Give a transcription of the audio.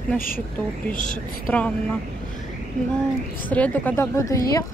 На счету пишет. Странно. Но в среду, когда буду ехать,